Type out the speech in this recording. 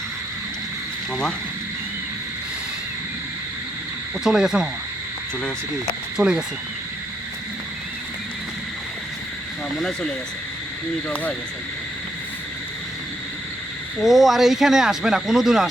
মামা। ও চলে গেছে মামা। চলে গেছে কি? চলে গেছে। হ্যাঁ, মনে হয় চলে গেছে, নীরব হয়ে গেছে। ও আর এইখানে আসবে না, কোনোদিনও।